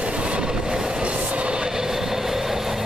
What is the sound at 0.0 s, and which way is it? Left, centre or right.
Train, right.